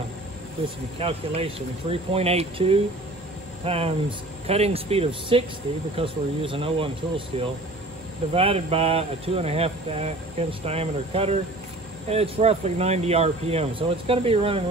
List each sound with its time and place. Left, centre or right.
0.9 s speech: centre